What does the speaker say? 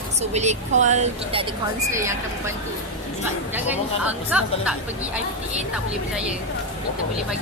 So boleh call, kita ada kaunselor yang akan membantu. Sebab jangan anggap tak pergi IPTA tak boleh berjaya. Kita boleh bagi.